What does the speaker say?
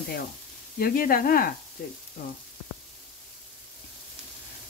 돼요. 여기에다가.